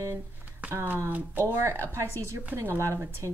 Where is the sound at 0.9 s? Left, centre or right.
Right.